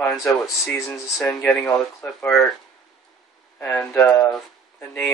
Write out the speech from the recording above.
Finds out what seasons it's in, getting all the clip art and the name.